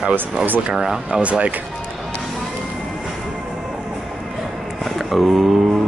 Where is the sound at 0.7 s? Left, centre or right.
Centre.